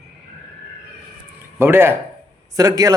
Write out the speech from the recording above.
बबड्या सरक गेला.